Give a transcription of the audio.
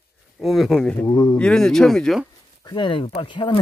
오메, 오메. 이런 일 처음이죠? 그게 아니라 이거 빨리 캐야겠네.